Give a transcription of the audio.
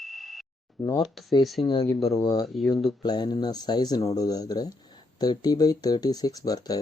North facing ಆಗಿ ಬರುವ ಈ ಒಂದು ಪ್ಲ್ಯಾನಿನ ಸೈಜ್ ನೋಡೋದಾದರೆ 30 ಬೈ 36 ಬರ್ತಾ ಇದೆ.